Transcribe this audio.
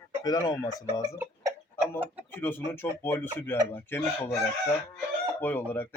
falan olması lazım. Ama kilosunun çok boylusu bir hayvan. Kemik olarak da boy olarak da.